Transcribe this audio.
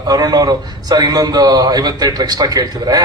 ಅರುಣ್ ಅವರು, ಸರ್, ಇನ್ನೊಂದು 50 theatre extra ಕೇಳ್ತಿದ್ರೆ.